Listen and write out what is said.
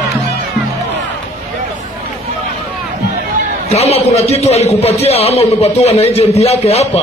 Kama kuna kitu alikupatia ama umepatiwa na agent yake hapa.